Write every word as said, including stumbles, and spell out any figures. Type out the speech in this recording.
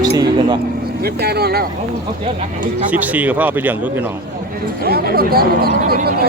สี่กันวะ เงินจ่ายน้องแล้ว สิบสี่ก็พอเอาไปเลี้ยงอยู่พี่น้อง